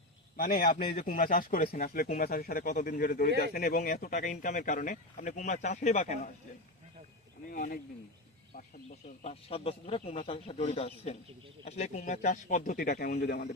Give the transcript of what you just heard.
মানে আপনি এই যে কুমড়া চাষ করেছেন, আসলে কুমড়া চাষের সাথে কতদিন ধরে জড়িত আছেন এবং এত টাকা ইনকামের কারণে আপনি কুমড়া চাষে বা কেন আসলেন? আমি অনেকদিন, 5-7 বছর। 5-7 বছর ধরে কুমড়া চাষের সাথে জড়িত আছেন। আসলে কুমড়া চাষ পদ্ধতিটা কেমন যদি আমাদের